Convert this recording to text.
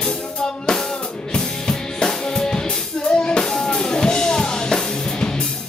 Of love,